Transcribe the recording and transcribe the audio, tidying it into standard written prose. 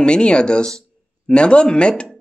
Many others, never met